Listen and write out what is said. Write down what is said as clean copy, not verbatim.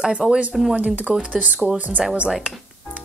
I've always been wanting to go to this school since I was like